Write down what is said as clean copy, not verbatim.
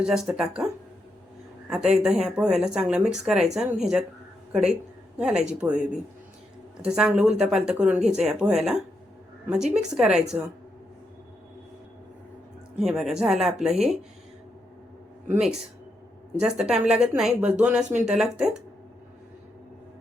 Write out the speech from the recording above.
जास्त टाका. आता एकदा ह्या पोह्याला चांगलं मिक्स करायचं आणि ह्याच्यात कढईत घालायची पोहे बी. आता चांगलं उलता पालतं करून घ्यायचं या पोह्याला, म्हणजे मिक्स करायचं. हे बघा, झालं आपलं हे मिक्स. जास्त टाईम लागत नाही, बस 2च मिनटं लागतात.